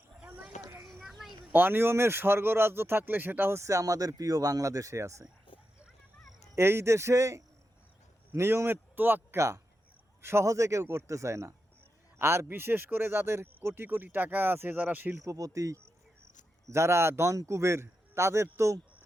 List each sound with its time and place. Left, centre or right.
0.9 s a sound: centre
1.5 s speech: right
3.6 s speech: right
6.6 s a man's voice: right
8.3 s a man's voice: right
10.4 s a man's voice: right
12.5 s speech: right
15.2 s speech: right
16.6 s a man's voice: right